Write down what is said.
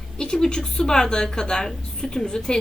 2,5 su bardağı kadar sütümüzü